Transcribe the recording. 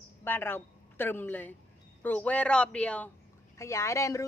บ้านเราตรึมเลย ปลูกไว้รอบเดียว ขยายได้ไม่รู้